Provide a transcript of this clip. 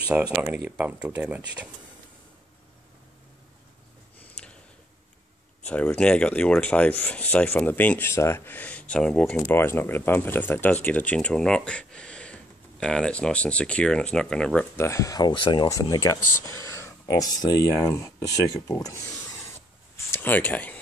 So it's not going to get bumped or damaged. So we've now got the autoclave safe on the bench, so someone walking by is not going to bump it. If that does get a gentle knock, that's nice and secure, and it's not going to rip the whole thing off and the guts off the circuit board. Okay.